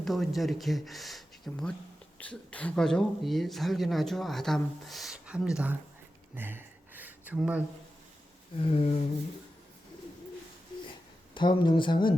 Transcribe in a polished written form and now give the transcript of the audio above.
또 이제 이렇게 뭐 두 가족 이 살기는 아주 아담합니다. 네, 정말 다음 영상은.